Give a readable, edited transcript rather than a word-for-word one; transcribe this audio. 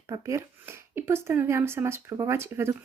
Papier i postanowiłam sama spróbować i według